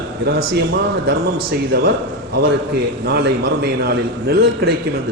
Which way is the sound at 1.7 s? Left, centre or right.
Right.